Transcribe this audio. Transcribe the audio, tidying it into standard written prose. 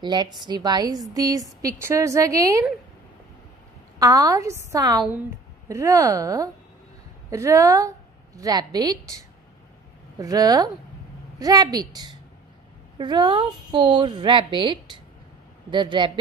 Let's revise these pictures again. R sound R, R rabbit, R rabbit. R for rabbit. The rabbit.